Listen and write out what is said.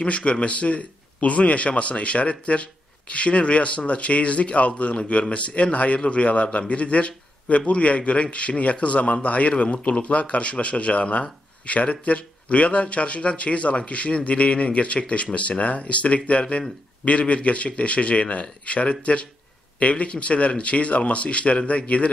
Eskimiş görmesi uzun yaşamasına işarettir. Kişinin rüyasında çeyizlik aldığını görmesi en hayırlı rüyalardan biridir ve bu rüyayı gören kişinin yakın zamanda hayır ve mutlulukla karşılaşacağına işarettir. Rüyada çarşıdan çeyiz alan kişinin dileğinin gerçekleşmesine, istediklerinin bir bir gerçekleşeceğine işarettir. Evli kimselerin çeyiz alması işlerinde gelir